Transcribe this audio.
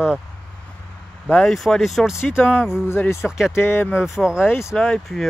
Bah, il faut aller sur le site, hein. Vous allez sur KTM for Race là, et puis.